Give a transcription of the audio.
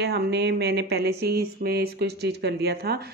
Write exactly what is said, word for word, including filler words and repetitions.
हमने मैंने पहले से ही इसमें इसको स्टिच कर लिया था।